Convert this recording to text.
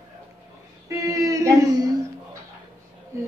Yan.